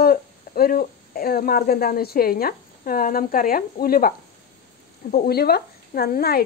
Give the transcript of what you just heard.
ഒരു മാർഗം എന്താണെന്ന് വെച്ച് കഴിഞ്ഞാൽ നമുക്കറിയാം ഉലുവ. അപ്പോൾ ഉലുവ നന്നായിട്ട്